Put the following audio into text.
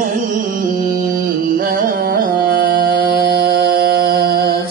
الناس.